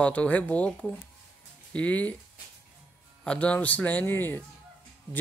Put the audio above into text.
Falta o reboco e a dona Lucilene.